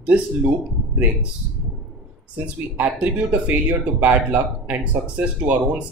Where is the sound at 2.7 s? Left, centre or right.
Right.